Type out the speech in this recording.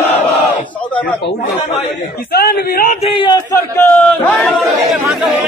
किसान विरोधी ये सरकार।